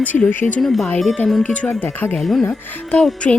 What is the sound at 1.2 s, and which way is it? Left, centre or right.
Speech, left.